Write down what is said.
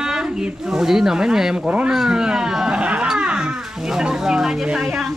Gitu. Oh, jadi namanya mie ayam corona. Iya. Diterusin aja sayang.